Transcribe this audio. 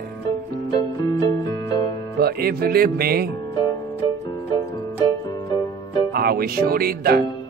But if you leave me, I will surely die.